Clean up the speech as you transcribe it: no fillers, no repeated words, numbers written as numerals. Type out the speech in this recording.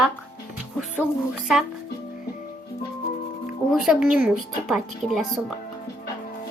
Гусук, гусак. Гусь обнімусь, ті пачки для собак.